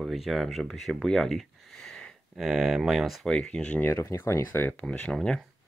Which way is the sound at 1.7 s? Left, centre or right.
Centre.